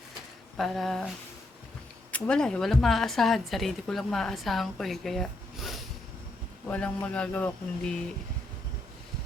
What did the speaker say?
Para wala eh, walang maaasahan. Sarili ko lang maaasahan ko eh. Kaya walang magagawa kundi.